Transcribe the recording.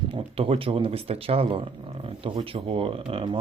От того, чого не вистачало, того, чого